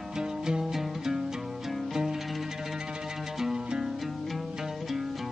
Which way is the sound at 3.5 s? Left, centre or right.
Centre.